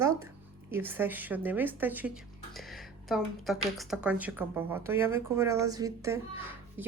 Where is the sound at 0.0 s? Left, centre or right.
Centre.